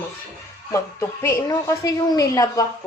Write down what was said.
Magtupi, no? Kasi yung nilaba ko.